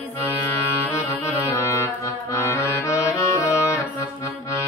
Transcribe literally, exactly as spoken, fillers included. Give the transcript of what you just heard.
(no speech)